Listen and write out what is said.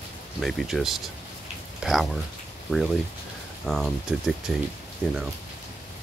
Maybe just power, really, to dictate, you know,